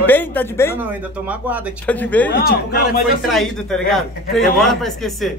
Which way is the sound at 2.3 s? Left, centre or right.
Left.